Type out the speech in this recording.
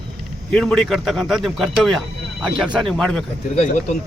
ಈಡ್ಮುಡಿ ಕಟ್ತಕ್ಕಂಥದ್ದು ನಿಮ್ಮ ಕರ್ತವ್ಯ. ಆ ಕೆಲಸ ನೀವು ಮಾಡಬೇಕು. ತಿರ್ಗಾ ಇವತ್ತೊಂದು.